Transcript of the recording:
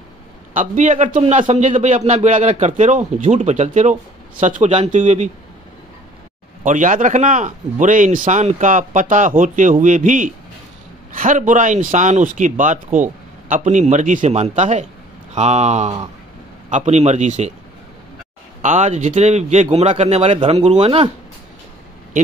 अब भी अगर तुम ना समझे तो भाई अपना बेड़ा गर्क करते रहो, झूठ पर चलते रहो, सच को जानते हुए भी। और याद रखना, बुरे इंसान का पता होते हुए भी हर बुरा इंसान उसकी बात को अपनी मर्जी से मानता है। हाँ, अपनी मर्जी से। आज जितने भी ये गुमराह करने वाले धर्मगुरु हैं ना,